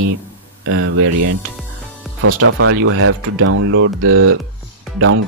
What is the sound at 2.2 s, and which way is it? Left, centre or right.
Speech, right.